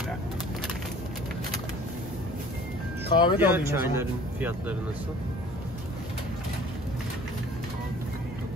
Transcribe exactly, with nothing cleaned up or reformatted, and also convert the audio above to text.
Diğer Kahve de alayım o zaman. Çayların fiyatları nasıl?